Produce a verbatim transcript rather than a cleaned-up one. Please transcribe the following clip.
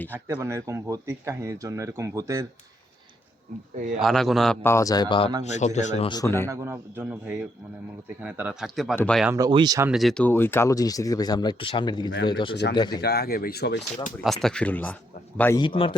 থাকতে পারে না এরকম ভৌতিক কাহিনীর জন্য, এরকম ভূতের এই আনাগোনা পাওয়া যায় বা শব্দ আনা- হ্যাঁ ভাই, ভূতের শোনা শুনে। আনাগোনার জন্য ভাই মানে মূলত এখানে তারা থাকতে পারে। তো ভাই আমরা ওই সামনে যেহেতু ওই কালো জিনিসটা দেখতে পাইছি, আমরা একটু সামনের দিকে যাই, ভাই, আমরা একটু সামনের দর্শকদের দেখাই। দিকে আগে ভাই সবাই সরা পড়ি। আস্তাগফিরুল্লাহ ভাই, ইট মারতে।